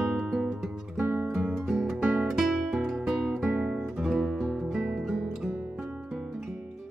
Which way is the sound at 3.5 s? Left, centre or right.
Right.